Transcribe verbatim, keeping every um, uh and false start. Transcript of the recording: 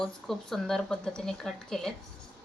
खूप सुंदर पद्धतीने कट केलेत.